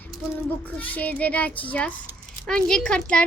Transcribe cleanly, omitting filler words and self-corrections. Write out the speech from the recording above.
Bu şeyleri açacağız. Önce kartlar.